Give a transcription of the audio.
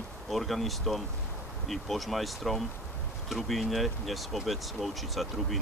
Organistom i pošmajstrom v Trubíne, dnes obec Lovčica Trubín.